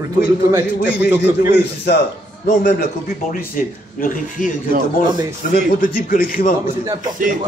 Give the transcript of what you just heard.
L'automatique, la photocopieuse. Oui, c'est ça. Non, même la copie pour lui, c'est le réécrire exactement le même prototype que l'écrivain. Non, mais c'est n'importe quoi.